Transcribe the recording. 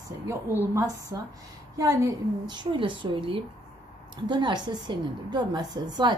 Ya olmazsa, yani şöyle söyleyeyim, dönerse senindir, dönmezse zaten.